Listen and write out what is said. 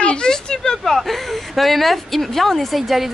En plus, tu peux pas. Non mais meuf, viens, on essaye d'y aller.